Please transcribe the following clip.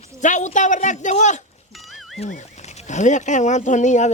જા, ઉતાવળ રાખજે હો. હવે કાંઈ વાંધો નહીં આવે.